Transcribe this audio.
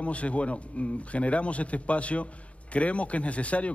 Es bueno, generamos este espacio, creemos que es necesario.